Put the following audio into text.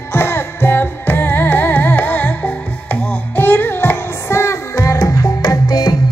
Bambang ilang samar.